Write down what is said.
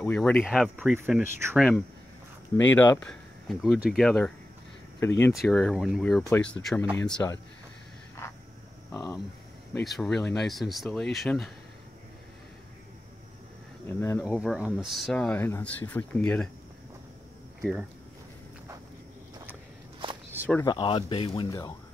We already have pre-finished trim made up and glued together for the interior when we replace the trim on the inside. Makes for really nice installation. And then over on the side, let's see if we can get it here. Sort of an odd bay window.